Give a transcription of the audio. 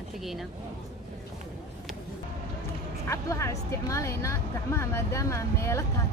Tegaynaa. Asxaabta, waxaan isticmaalaynaa gacmaha maadaama meelo.